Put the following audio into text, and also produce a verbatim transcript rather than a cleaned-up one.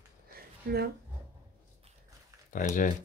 No. Takže.